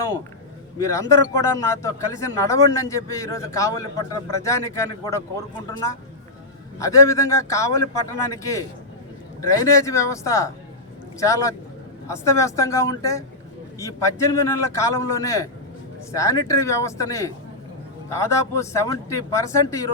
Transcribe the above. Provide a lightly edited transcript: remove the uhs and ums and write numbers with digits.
మీరందరూ కూడా నాతో కలిసి నడవండి అని చెప్పి ఈరోజు కావలి పట్టణ ప్రజానీకానికి కూడా కోరుకుంటున్నా. అదేవిధంగా కావలి పట్టణానికి డ్రైనేజ్ వ్యవస్థ చాలా అస్తవ్యస్తంగా ఉంటే ఈ 18 నెలల కాలంలోనే శానిటరీ వ్యవస్థని దాదాపు 70% ఈరోజు.